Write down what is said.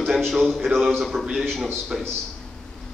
Potential, it allows appropriation of space.